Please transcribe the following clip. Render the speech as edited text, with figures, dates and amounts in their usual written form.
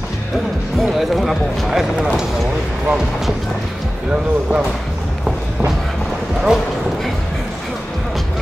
Pum, pum, esa es una bomba, esa es una bomba. Vamos, vamos. Tirando, vamos. Claro.